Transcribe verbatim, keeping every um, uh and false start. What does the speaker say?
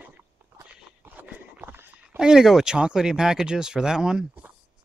I'm gonna go with chocolatey packages for that one.